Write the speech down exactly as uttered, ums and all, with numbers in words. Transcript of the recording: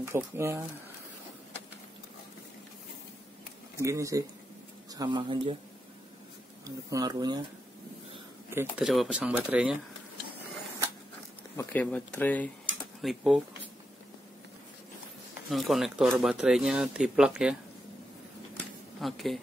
Bentuknya gini sih, sama aja, ada pengaruhnya. Oke, kita coba pasang baterainya. Pakai baterai LiPo. Ini konektor baterainya T-plug ya. Oke.